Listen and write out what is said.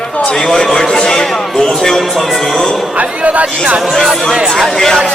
JY 멀티짐 노세웅 선수, 이성주스 최태양.